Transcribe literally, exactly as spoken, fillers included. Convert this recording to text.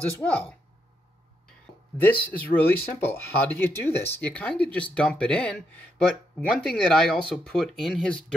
As well. This is really simple. How do you do this? You kind of just dump it in, but one thing that I also put in his